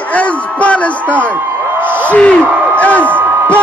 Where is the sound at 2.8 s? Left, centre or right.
Left.